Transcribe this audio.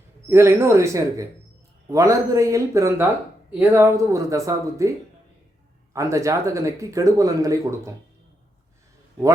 இதில் இன்னும் ஒரு விஷயம் இருக்குது. வளர்பிறையில் பிறந்தால் ஏதாவது ஒரு தசாபுத்தி அந்த ஜாதகனுக்கு கெடுபலன்களை கொடுக்கும்.